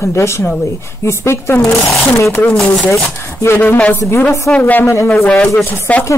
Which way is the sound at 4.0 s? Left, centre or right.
Left.